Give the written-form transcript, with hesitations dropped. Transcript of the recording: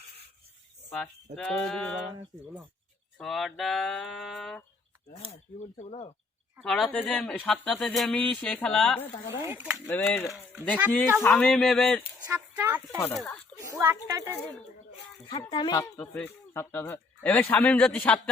পাঁচটা, ছটা, ছটাতে যে সাতটাতে যে আমি সে খেলা। এবার দেখি শামিম এবার ছটা। ও আটটাতে। সাতটা। সাতটাতে, সাতটা। এবার শামিম যদি সাতটা।